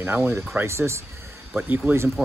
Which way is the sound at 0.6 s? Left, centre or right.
Right.